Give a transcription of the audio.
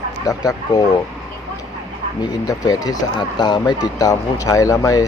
DuckDuckGo มีอินเทอร์เฟซที่สะอาดตาไม่ติดตามผู้ใช้และไม่